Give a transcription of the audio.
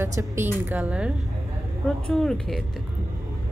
হচ্ছে pink colour, প্রচুর ঘের দেখুন।